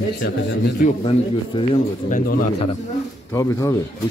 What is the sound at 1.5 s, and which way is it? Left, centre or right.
Speech, centre.